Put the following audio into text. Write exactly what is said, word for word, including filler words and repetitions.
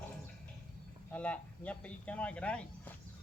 เอาละยับไปอีกจังน้อยก็ได้